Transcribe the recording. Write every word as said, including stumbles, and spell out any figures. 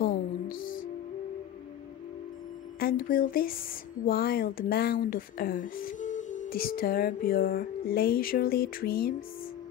Bones. And will this wild mound of earth disturb your leisurely dreams?